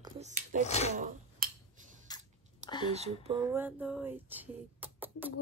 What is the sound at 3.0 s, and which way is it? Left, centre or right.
Speech, right.